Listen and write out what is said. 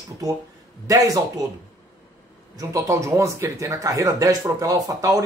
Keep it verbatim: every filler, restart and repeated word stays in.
Disputou dez ao todo. De um total de onze que ele tem na carreira, dez foram pela AlphaTauri.